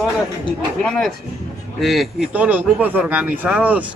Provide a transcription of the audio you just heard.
Todas las instituciones y todos los grupos organizados.